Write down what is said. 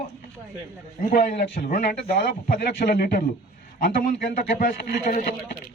ఇంకో 5 లక్షలు, రెండు అంటే దాదాపు 10 లక్షల లీటర్లు. అంతకుముందుకు ఎంత కెపాసిటీ ఉంది?